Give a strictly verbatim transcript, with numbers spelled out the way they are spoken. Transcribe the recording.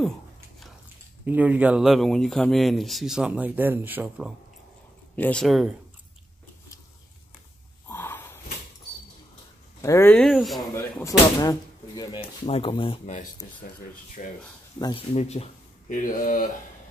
You know you gotta love it when you come in and see something like that in the shop floor. Yes, sir. There he is. Come on, buddy. What's up, man? Pretty good, man. Michael, man. Nice. Nice, nice to meet you, Travis. Nice to meet you. Here to uh,